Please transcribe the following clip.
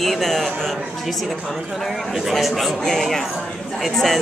Did you see the Comic Con art? It says, No. Yeah. It says.